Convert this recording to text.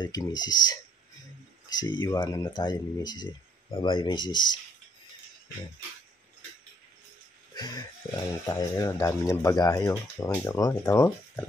Kay Mrs. Kasi iwanan na tayo ni Mrs. Eh. Bye-bye, Mrs. Ayan. Iwanan tayo. Ang dami niyang bagahe, oh. Oh, kita mo, kita mo.